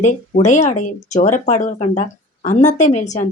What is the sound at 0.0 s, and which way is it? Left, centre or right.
Speech, left.